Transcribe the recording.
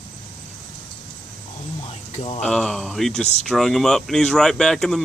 Oh my god. Oh, he just strung him up and he's right back in the